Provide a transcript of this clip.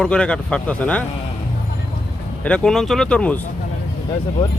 করে কাট ফাটতেছে না? এটা কোন অঞ্চলের তরমুজ?